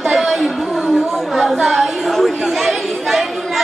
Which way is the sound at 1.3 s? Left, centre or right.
Centre.